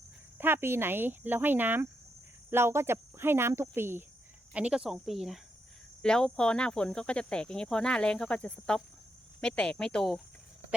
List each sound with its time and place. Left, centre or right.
0.3 s speech: right
4.5 s speech: centre
6.0 s speech: centre